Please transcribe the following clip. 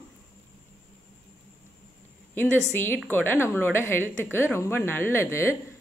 இந்த சீட் கூட நம்மளோட ஹெல்த்துக்கு ரொம்ப நல்லது.